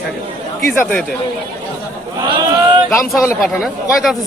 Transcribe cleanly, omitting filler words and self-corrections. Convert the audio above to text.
কি জাতের এটা? রাম ছাগলে পাঠা না? কয় দাঁত?